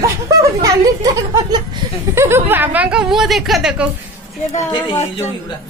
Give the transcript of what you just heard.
ବାବାଙ୍କ ମୁହଁ ଦେଖ ଦେଖ।